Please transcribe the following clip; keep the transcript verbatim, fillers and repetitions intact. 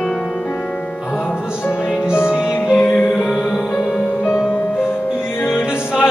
Others may deceive you. You decide.